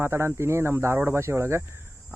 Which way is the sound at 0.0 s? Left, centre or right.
Right.